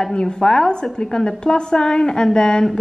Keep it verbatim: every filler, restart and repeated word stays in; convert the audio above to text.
Add new file, so click on the plus sign and then